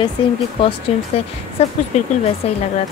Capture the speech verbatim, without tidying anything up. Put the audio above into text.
वैसे ही उनके कॉस्ट्यूम्स है, सब कुछ बिल्कुल वैसा ही लग रहा था।